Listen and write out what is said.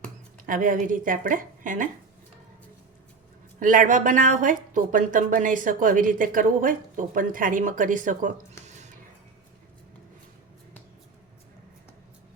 હવે આવી રીતે આપણે એને લાડવા બનાવવા હોય તો પણ તમે બનાવી શકો, આવી રીતે કરવું હોય તો પણ થાળીમાં કરી શકો.